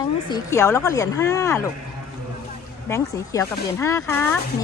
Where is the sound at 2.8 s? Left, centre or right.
Centre.